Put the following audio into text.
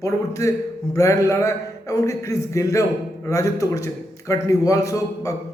পরবর্তীতে Brian Lara, এমনকি Chris গেলরাও রাজত্ব করেছেন। কার্টনি ওয়ালশ হোক বা